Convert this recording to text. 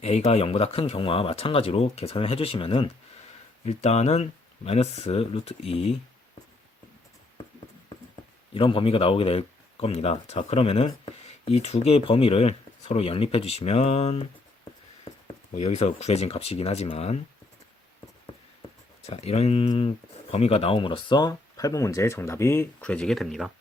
A가 0보다 큰 경우와 마찬가지로 계산을 해주시면은 일단은 마이너스 루트 2 이런 범위가 나오게 될 겁니다. 자, 그러면은 이 두 개의 범위를 서로 연립해 주시면 뭐 여기서 구해진 값이긴 하지만, 자, 이런 범위가 나옴으로써 8번 문제의 정답이 구해지게 됩니다.